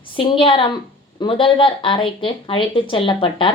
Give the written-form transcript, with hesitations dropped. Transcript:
சிங்காரம் முதல்வர் அறைக்கு அழைத்துச் செல்லப்பட்டார்.